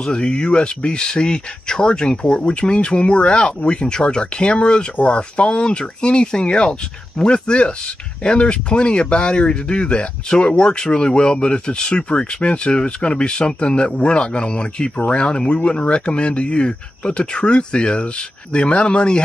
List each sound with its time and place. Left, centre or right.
0.0 s speech: left